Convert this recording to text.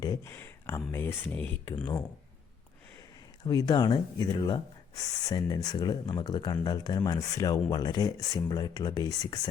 അമ്മയെ സ്നേഹിക്കുന്നു. അപ്പോൾ ഇതാണ് ഇതിലുള്ള സെൻറ്റൻസുകൾ. നമുക്കത് കണ്ടാൽ തന്നെ മനസ്സിലാവും. വളരെ സിമ്പിളായിട്ടുള്ള ബേസിക്.